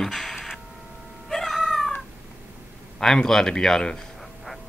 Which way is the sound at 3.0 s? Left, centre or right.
Centre.